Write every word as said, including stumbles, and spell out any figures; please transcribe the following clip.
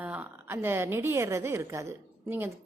அந்த நெடி ஏறுறது இருக்காது. நீங்கள்.